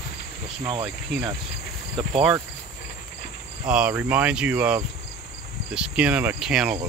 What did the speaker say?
It'll smell like peanuts. The bark reminds you of the skin of a cantaloupe.